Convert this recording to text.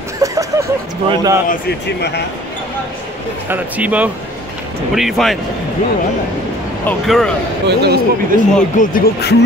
It's Oh, no, I see a Teemo hat. And a Teemo. What did you find? Gura. Oh, Gura. Oh, my god, they got Crew.